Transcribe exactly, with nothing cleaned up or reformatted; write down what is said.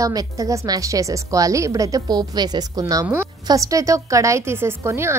మెత్తగా స్మాష్ చేసేసుకోవాలి. ఇప్పుడైతే పోపు వేసేసుకుందాము. ఫస్ట్ అయితే ఒక కడాయి తీసేసుకొని.